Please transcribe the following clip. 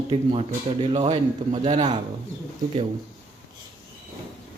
મોટો ચડેલો હોય ને તો મજા ના આવે. શું કહેવું?